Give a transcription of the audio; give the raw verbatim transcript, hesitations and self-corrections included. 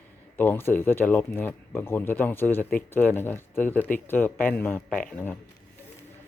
ตัวหนังสือก็จะลบนะครับ บางคนก็ต้องซื้อสติกเกอร์นะครับ ซื้อสติกเกอร์แป้นมาแปะนะครับ